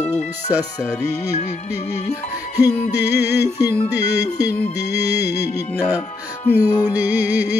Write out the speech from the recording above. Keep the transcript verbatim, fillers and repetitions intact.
Sa sarili, hindi, hindi, hindi na. Ngunit